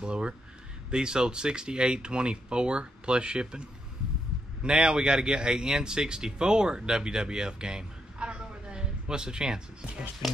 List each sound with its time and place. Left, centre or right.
0.0 s speech: right
4.6 s speech: right
8.4 s music: right